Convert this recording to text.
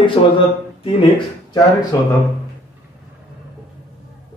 X वजा 3x 4x होतात.